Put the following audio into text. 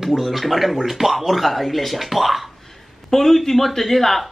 Puro, de los que marcan goles. ¡Pah! Borja Iglesias, ¡pah! Por último te llega.